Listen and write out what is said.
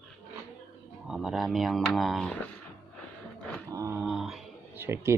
Marami ang mga circuit.